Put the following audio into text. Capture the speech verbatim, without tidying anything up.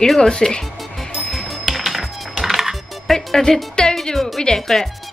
色が薄い。はい、あ、絶対見て見て、これ。